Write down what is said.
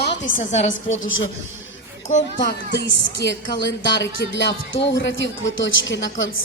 Зараз продажу компакт-диски, календарики для автографів, квиточки на концерт.